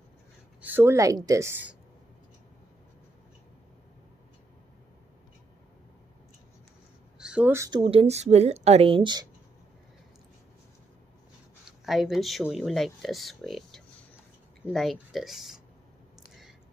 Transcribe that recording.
So like this. So students will arrange. I will show you like this, wait, like this.